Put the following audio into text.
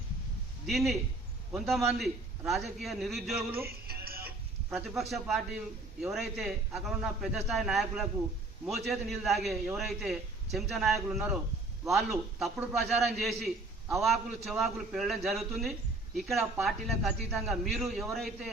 దీన్ని కొంతమంది రాజకీయ నిరుద్యోగులు, ప్రతిపక్ష పార్టీ ఎవరైతే అక్కడ ఉన్న పెద్ద స్థాయి నాయకులకు మోచేతి నీళ్ళు తాగే ఎవరైతే చెంచా నాయకులు ఉన్నారో వాళ్ళు తప్పుడు ప్రచారం చేసి అవాకులు చెవాకులు పేరడం జరుగుతుంది. ఇక్కడ పార్టీలకు అతీతంగా మీరు ఎవరైతే